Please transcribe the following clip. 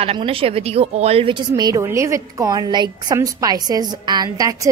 I'm gonna share with you all which is made only with corn, like some spices, and that's it.